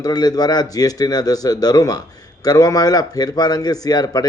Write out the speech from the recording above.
મંત્રાલય દ્વારા જીએસટીના દરોમાં કરવામાં આવેલા ફેરફાર અંગે સીઆર પાટીલ.